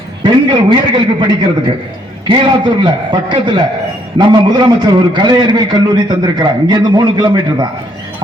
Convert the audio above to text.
பெண்கள் உயர்கல்வி படிக்கிறதுக்கு கீழாத்தூர்ல பக்கத்துல நம்ம முதலமைச்சர் ஒரு கலை அறிவியல் கல்லூரி தந்திருக்கிறார். இங்க இருந்து 3 கிலோமீட்டர் தான்.